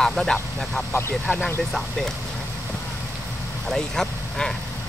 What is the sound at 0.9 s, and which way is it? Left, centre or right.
Speech, left.